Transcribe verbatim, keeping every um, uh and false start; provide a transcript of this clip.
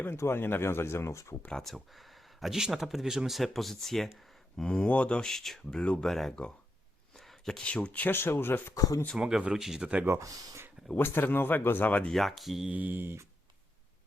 Ewentualnie nawiązać ze mną współpracę. A dziś na tapet bierzemy sobie pozycję Młodość Blueberry'ego. Jak ja się cieszę, że w końcu mogę wrócić do tego westernowego zawadiaki.